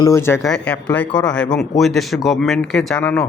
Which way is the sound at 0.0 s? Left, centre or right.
Centre.